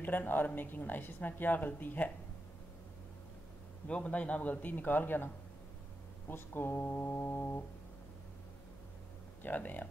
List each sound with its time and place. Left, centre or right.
0.0 s a woman's voice: left
3.8 s a woman's voice: left
9.4 s speech: left